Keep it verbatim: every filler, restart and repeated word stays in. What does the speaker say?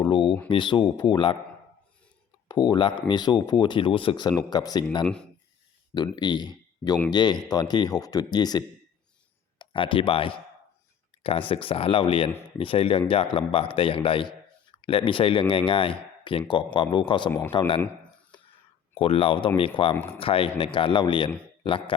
รู้มิสู้ผู้รัก ผู้รักมิสู้ผู้ที่รู้สึกสนุกกับสิ่งนั้น ดุนอี ยงเย่ตอนที่ หกจุดยี่สิบ อธิบาย การศึกษาเล่าเรียนมิใช่เรื่องยากลำบากแต่อย่างใด และมิใช่เรื่องง่ายๆ เพียงกรอกความรู้เข้าสมองเท่านั้น คนเราต้องมีความใคร่ในการเล่าเรียน รัก